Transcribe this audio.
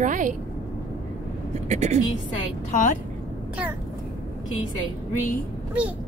Right. Can you say Todd? Todd. Can you say re? Re.